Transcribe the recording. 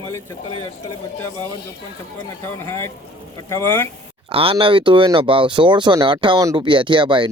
44, 46, 48, 50, 52, 54, 56, 58, 60, 58. આ નવી તુવેરનો ભાવ 1658 રૂપિયા થયા ભાઈ.